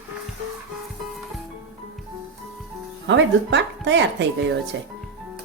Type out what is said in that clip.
હવે દૂધપાક તૈયાર થઈ ગયો છે.